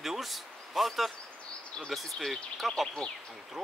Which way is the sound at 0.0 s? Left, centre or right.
Centre.